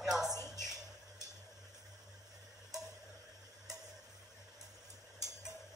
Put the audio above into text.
Glass each.